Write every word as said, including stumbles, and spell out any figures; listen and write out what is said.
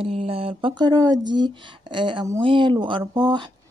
البقرة دي أموال وأرباح.